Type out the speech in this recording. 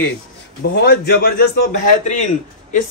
बहुत जबरदस्त और बेहतरीन। इस।